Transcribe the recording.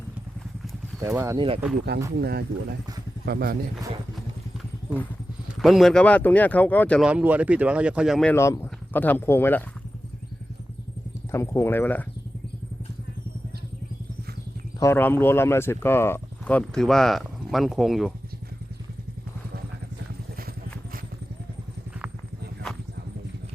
แต่ว่านี่แหละก็อยู่กลางทุ่งนาอยู่อะไรประมาณนี้ มันเหมือนกับว่าตรงเนี้ยเขาก็จะล้อมรั้วนะพี่แต่ว่าเขายังไม่ล้อมเขาทำโครงไว้ละ ทำโครงอะไรไว้ละ พอล้อมรั้วล้อมอะไรเสร็จก็ถือว่ามั่นคงอยู่ ก็มากันสามคนนะครับ นี่ครับสามมุมนะ